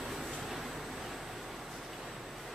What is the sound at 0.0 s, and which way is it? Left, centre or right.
Vehicle, centre.